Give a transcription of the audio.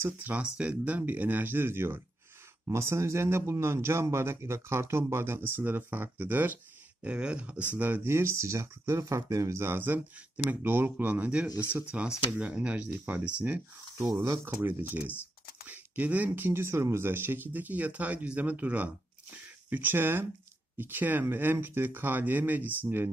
Transfer edilen bir enerjidir diyor. Masanın üzerinde bulunan cam bardak ile karton bardağın ısıları farklıdır. Evet, ısıları değil, sıcaklıkları farklı dememiz lazım. Demek doğru kullanılan nedir? Isı transfer edilen enerji ifadesini doğru olarak kabul edeceğiz. Gelelim ikinci sorumuza. Şekildeki yatay düzleme duran 3M, 2M ve M kütleli KLM cisimlerinin